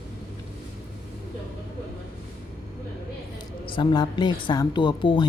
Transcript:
สำหรับเลข 3 ตัวปู่ให้